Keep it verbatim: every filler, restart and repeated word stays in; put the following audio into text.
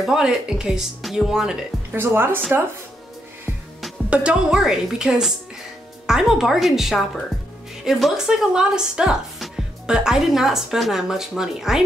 I bought it in case you wanted it. There's a lot of stuff, but don't worry because I'm a bargain shopper. It looks like a lot of stuff, but I did not spend that much money. I